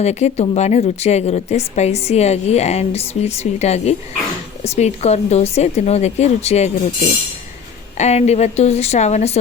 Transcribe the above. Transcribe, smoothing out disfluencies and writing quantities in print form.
ಅದಕ್ಕೆ ತುಂಬಾ ರುಚಿಯಾಗಿರುತ್ತೆ. ಸ್ಪೈಸಿಯಾಗಿ ಆ್ಯಂಡ್ ಸ್ವೀಟಾಗಿ ಸ್ವೀಟ್ ಕಾರ್ನ್ ದೋಸೆ ತಿನ್ನೋದಕ್ಕೆ ರುಚಿಯಾಗಿರುತ್ತೆ. ಆ್ಯಂಡ್ ಇವತ್ತು ಶ್ರಾವಣ.